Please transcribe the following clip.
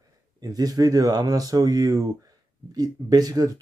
In this video I'm gonna show you basically a